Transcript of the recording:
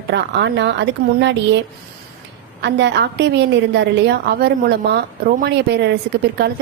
ஆனால் அதுக்கு முன்னாடியே அந்த ஆக்டேவியன் இருந்தார் இல்லையா, அவர் மூலமாக ரோமானிய பேரரசுக்கு பிற்காலத்தில்